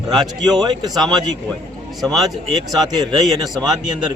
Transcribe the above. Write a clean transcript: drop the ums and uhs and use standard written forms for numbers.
રાજકીય હોય કે સામાજિક હોય, સમાજ એક સાથે રહી અને સમાજની અંદર.